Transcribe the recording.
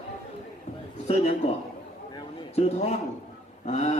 ซื้อหยังเกาะ ซื้อทอง